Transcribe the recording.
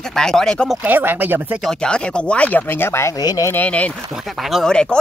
Các bạn, ở đây có một kéo các bạn, bây giờ mình sẽ cho chở theo con quái vật này nha các bạn. Nè nè nè nè. Rồi các bạn ơi, ở đây có.